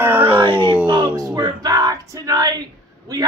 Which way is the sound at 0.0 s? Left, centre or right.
Right.